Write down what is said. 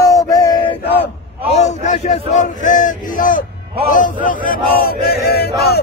به اعدام، آتش سرخ قیام، پاسخ ما به اعدام.